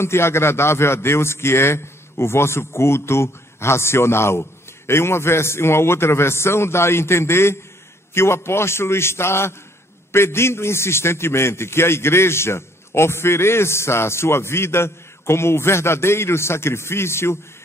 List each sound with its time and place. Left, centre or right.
0.0 s a man's voice: left